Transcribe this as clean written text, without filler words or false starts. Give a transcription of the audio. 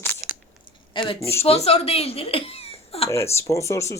Evet, Bitmişti. Sponsor değildir. Evet, sponsorsuz.